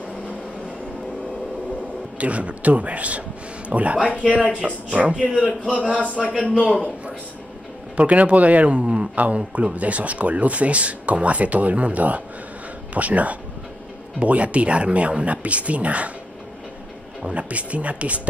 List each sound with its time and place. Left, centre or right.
2.1 s speech: right
4.0 s speech: left
4.6 s speech: right
5.8 s speech: left
7.9 s speech: right
9.1 s speech: right
17.3 s speech: right